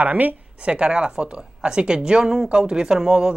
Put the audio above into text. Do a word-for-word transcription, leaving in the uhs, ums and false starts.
Para mí se carga las fotos. Así que yo nunca utilizo el modo.